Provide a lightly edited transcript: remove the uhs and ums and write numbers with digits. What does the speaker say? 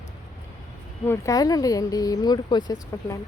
3 కాయలు ఉన్నాయండి. ఈ 3 కోసేసుకుంటున్నాను.